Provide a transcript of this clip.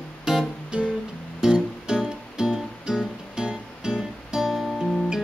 (no speech)